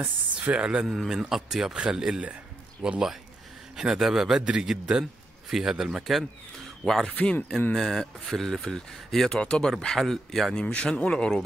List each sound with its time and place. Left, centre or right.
0.0 s speech: right
0.7 s a man's voice: centre
6.8 s speech: centre
7.1 s speech: left
7.7 s speech: centre
10.5 s speech: centre